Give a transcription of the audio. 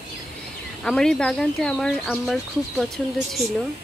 আমার এই বাগানটা আমার আম্মার খুব পছন্দ ছিল।